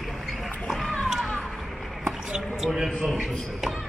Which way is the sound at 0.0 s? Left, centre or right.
Centre.